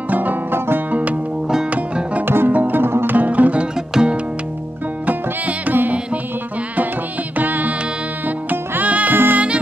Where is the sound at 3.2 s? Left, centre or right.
Right.